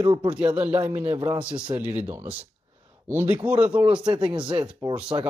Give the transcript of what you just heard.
Për t'ia dhënë lajmin e vrasjes së Liridonës. Unë diku rreth orës 8:20, por sa ka.